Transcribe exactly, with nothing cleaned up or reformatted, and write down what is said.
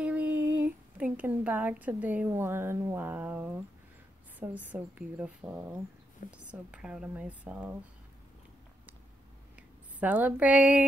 Baby, thinking back to day one, wow. So, so beautiful. I'm so proud of myself. Celebrate!